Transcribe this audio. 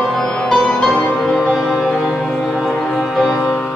(no speech)